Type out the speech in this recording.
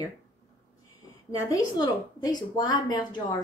Now these wide mouth jars.